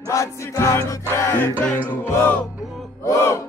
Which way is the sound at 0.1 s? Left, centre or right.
Left.